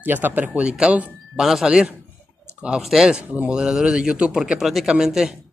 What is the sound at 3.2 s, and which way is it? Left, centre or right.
Speech, right.